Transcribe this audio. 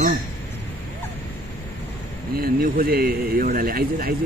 ए, new खोजे एउटाले eyes eyes.